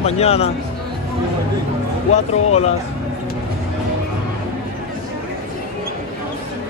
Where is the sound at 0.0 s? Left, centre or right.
Centre.